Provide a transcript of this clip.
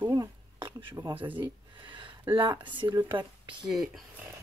Je sais pas comment ça se dit. Là, c'est le papier.